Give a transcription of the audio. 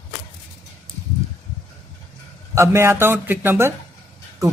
अब मैं आता हूँ ट्रिक नंबर 2।